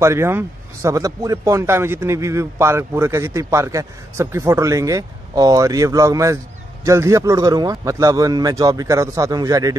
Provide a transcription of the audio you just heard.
पर भी हम सब मतलब पूरे पोंटा में जितने भी पार्क पूरे का जितने भी पार्क है सबकी फोटो लेंगे। और ये व्लॉग मैं जल्द ही अपलोड करूंगा, मतलब मैं जॉब भी कर रहा हूँ तो साथ में मुझे एडिट।